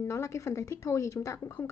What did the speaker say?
Nó là cái phần giải thích thôi thì chúng ta cũng không.